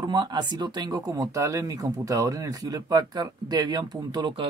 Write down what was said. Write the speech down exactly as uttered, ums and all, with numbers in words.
Así lo tengo como tal en mi computador en el Hewlett Packard Debian punto local.